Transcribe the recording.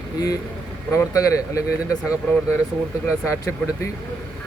ഈ പ്രവർത്തകരെ അല്ലെങ്കിൽ ഇതിന്റെ സഹപ്രവർത്തകരെ, സുഹൃത്തുക്കളെ സാക്ഷ്യപ്പെടുത്തി.